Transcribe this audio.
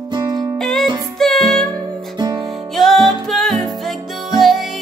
It's them. You're perfect the way.